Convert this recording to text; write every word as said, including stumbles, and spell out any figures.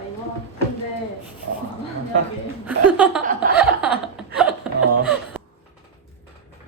근데 만약에 어.